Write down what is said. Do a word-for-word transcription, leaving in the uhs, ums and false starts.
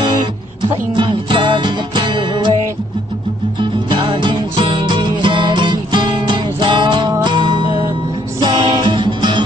Playing my guitar till the pain goes away. Nothing changes, everything is all the same.